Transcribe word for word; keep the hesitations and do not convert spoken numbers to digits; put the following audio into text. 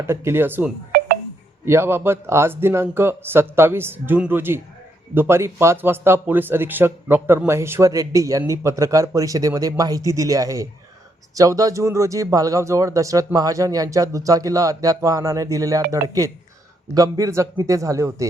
अटक केली असून याबाबत आज दिनांक सत्तावीस जून रोजी दुपारी पाच वाजता पोलीस अधीक्षक डॉक्टर महेश्वर रेड्डी यांनी पत्रकार परिषदेमध्ये माहिती दिली आहे. चौदा जून रोजी भालगावजवळ दशरथ महाजन यांच्या दुचाकीला अज्ञात वाहनाने दिलेल्या धडकेत गंभीर जखमी ते झाले होते.